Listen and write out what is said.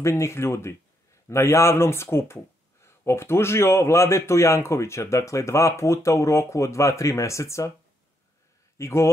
Ozbiljnih ljudi na javnom skupu optužio Vladetu Jankovića, dakle dva puta u roku od 2-3 meseca, i govorio